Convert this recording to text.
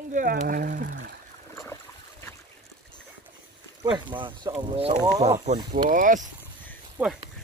Enggak. Wah, Masya Allah. Babon, Bos. Wah.